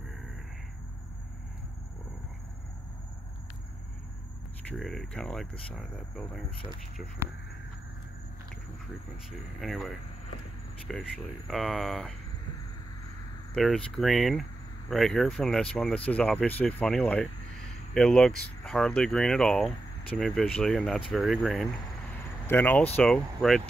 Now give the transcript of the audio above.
Whoa. It's created kind of like the side of that building, except different frequency. Anyway, spatially. There's green right here from this one. This is obviously funny light. It looks hardly green at all to me visually, and that's very green. Then also right